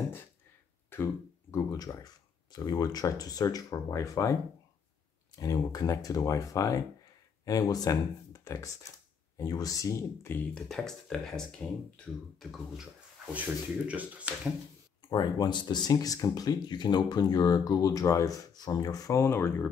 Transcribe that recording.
To Google Drive. So we will try to search for Wi-Fi, and it will connect to the Wi-Fi, and it will send the text. And you will see the text that has came to the Google Drive. I will show it to you just a second. All right, once the sync is complete, you can open your Google Drive from your phone or your